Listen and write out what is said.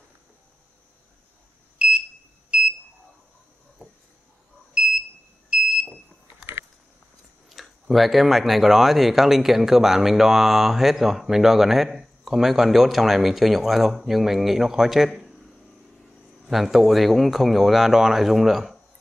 Về cái mạch này của nó thì các linh kiện cơ bản mình đo hết rồi, mình đo gần hết. Có mấy con diode trong này mình chưa nhổ ra thôi, nhưng mình nghĩ nó khó chết. Dàn tụ thì cũng không nhổ ra đo lại dung lượng.